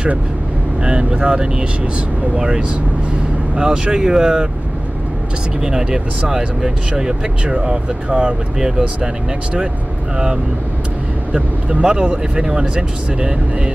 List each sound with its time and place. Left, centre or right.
0.8 s speech: centre
5.6 s speech: centre
10.1 s speech: centre